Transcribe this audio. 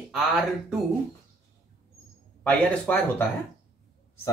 R2 pi r square होता है।